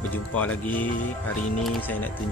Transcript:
Berjumpa lagi. Hari ini saya nak tunjuk.